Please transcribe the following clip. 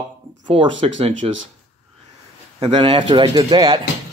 4-6 inches. And then after I did that,